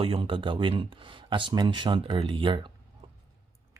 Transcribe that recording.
Yung gagawin as mentioned earlier.